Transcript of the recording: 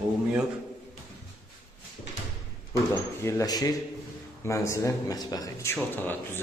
Olmayıb. Burada yerləşir mənzilin mətbəxi. İki otağa düzəlib.